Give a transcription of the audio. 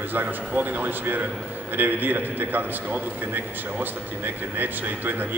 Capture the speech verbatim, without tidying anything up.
Zagrebačkog holdinga, oni će, vjerujem, revidirati te kadrovske odluke, neke će ostati, neke neće i to je na njima.